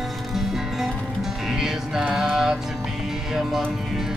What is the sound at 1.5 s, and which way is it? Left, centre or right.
Music, centre.